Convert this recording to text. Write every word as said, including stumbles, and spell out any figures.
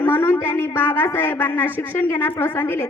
म्हणून त्यांनी बाबासाहेबांना शिक्षण घेण्यास प्रोत्साहन दिले.